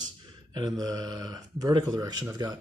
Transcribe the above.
And in the vertical direction, I've got